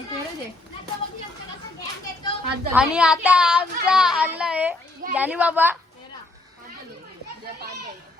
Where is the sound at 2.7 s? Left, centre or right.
Centre.